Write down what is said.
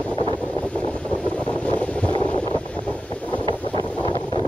(no speech)